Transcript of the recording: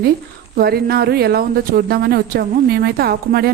వరి నారు ఎలా ఉందో చూద్దామని వచ్చాము. మేమైతే ఆకుమడి.